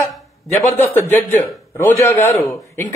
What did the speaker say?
Jabardasth judge రోజా గారు ఇంకా.